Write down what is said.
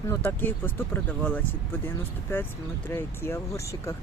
Ну, так я їх по 100 продавала, чи по 95, смотря які, а в горщиках.